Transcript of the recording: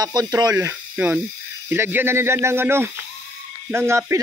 Control. Yun. Nilagyan na nila ng ano, ng